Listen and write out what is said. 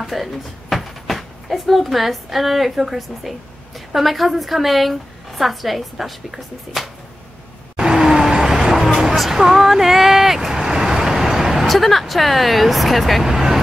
Happened. It's Vlogmas and I don't feel Christmassy. But my cousin's coming Saturday, so that should be Christmassy. Tonic! To the nachos! Okay, let's go.